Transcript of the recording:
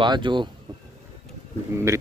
बाद जो।